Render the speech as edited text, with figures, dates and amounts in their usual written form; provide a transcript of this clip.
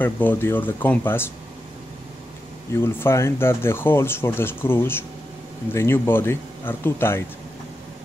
Body or the Compass, you will find that the holes for the screws in the new body are too tight.